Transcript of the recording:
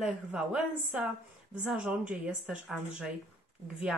Lech Wałęsa. W zarządzie jest też Andrzej Gwiazda.